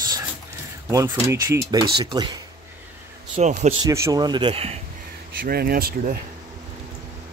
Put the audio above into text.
One from each heat, basically. So let's see if she'll run today. She ran yesterday.